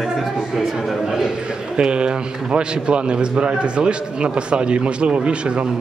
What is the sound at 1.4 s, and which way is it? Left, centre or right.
A man's voice, right.